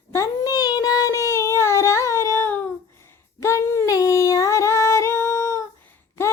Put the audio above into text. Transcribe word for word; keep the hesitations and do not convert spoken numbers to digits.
തന്നെ നാനേ ആരാരോ, കണ്ണേ ആരാരോ.